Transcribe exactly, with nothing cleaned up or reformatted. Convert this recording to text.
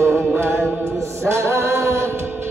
Man sa.